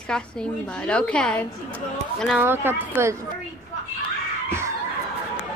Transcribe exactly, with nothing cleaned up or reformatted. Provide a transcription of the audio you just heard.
Disgusting, but okay. I'm gonna look up the.